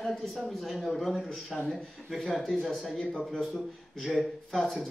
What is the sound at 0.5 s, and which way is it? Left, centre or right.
A man's voice, centre.